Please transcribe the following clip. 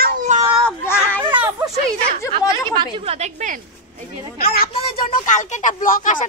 আপনারা অবশ্যই ঈদের যে মজা করবেন। বাচ্চাগুলো দেখবেন। আর আপনাদের জন্য কালকে একটা ব্লগ আসা।